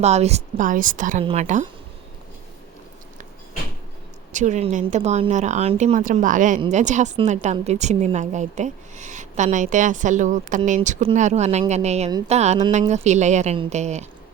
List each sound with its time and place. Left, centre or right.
0.0 s a woman's voice: right
4.3 s a woman's voice: right